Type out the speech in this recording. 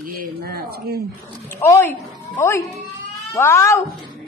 Sige na, sige. Oy! Oy! Wow!